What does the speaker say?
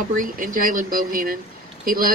Aubrey and Jalen Bohannon. He